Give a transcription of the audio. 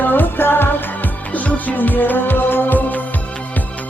Tak rzucił mnie los.